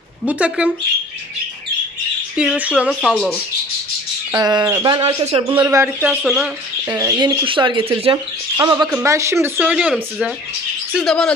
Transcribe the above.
Bu takım, bir de şuranın fallovu. Ben arkadaşlar bunları verdikten sonra yeni kuşlar getireceğim. Ama bakın ben şimdi söylüyorum size. Siz de bana